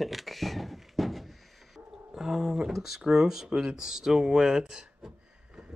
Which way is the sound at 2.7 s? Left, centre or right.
Centre.